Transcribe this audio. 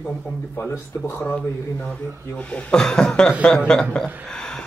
Om die Wallis te begrawe hierdie naweek hier op.